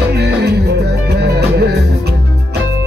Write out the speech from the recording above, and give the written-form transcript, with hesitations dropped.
Ìgbẹ́kẹ̀lé mi.